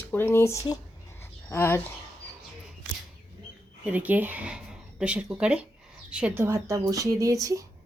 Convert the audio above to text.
করে নিয়েছি। আর এদিকে প্রেশার কুকারে সেদ্ধ ভাতটা বসিয়ে দিয়েছি।